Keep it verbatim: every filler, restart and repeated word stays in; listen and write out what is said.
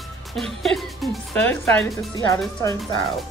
I'm so excited to see how this turns out.